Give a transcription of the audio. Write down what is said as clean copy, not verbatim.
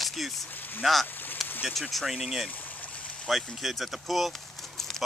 Excuse not to get your training in. Wife and kids at the pool.